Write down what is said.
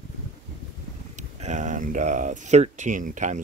And 13 times